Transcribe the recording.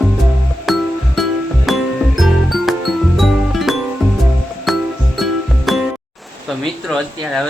તો મિત્રો, અત્યારે હવે.